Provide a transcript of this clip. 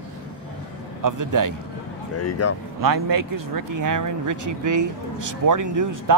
Of the day. There you go. Line makers, Ricky Herron, Richie B, sportingnews.